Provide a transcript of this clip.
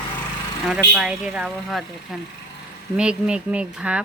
আমরা বাইরের আবহাওয়া দেখেন, মেঘ মেঘ মেঘ ভাব।